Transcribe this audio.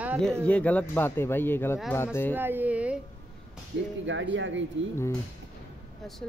ये गलत बात है भाई, ये गलत बात है। ये इसकी गाड़ी आ गई थी। असल।